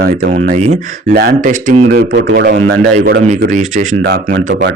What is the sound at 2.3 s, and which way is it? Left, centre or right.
A man's voice, right.